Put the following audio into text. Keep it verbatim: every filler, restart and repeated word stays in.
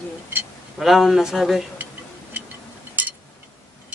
Wala akong nasabi.